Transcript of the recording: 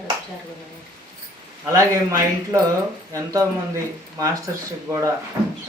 అలాగే మా ఇంట్లో ఎంతోమంది మాస్టర్స్కి కూడా.